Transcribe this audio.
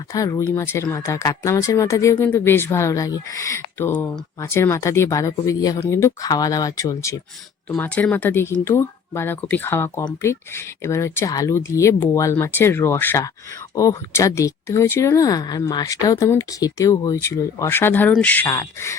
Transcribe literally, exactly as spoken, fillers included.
মাথা, রুই মাছের মাথা, কাতলা মাছের মাথা দিয়েও কিন্তু বেশ ভালো লাগে। তো মাছের মাথা দিয়ে বাঁধাকপি দিয়ে এখন কিন্তু খাওয়া দাওয়া চলছে। তো মাছের মাথা দিয়ে কিন্তু বাঁধাকপি খাওয়া কমপ্লিট। এবার হচ্ছে আলু দিয়ে বোয়াল মাছের রসা। ওহ, যা দেখতে হয়েছিল না, আর মাছটাও তেমন খেতেও হয়েছিল, অসাধারণ স্বাদ।